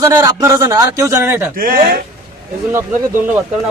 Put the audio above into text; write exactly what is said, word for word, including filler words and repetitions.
জানে আর আপনারা জানেন, আর কেউ জানে না এটা। এই জন্য আপনাকে ধন্যবাদ, কারণ।